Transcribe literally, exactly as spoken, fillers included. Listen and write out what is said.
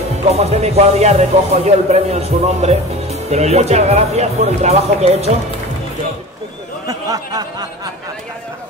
Como es de mi cuadrilla, recojo yo el premio en su nombre. Pero yo Muchas gracias por el trabajo que he hecho.